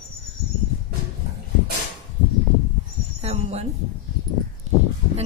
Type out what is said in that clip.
M1.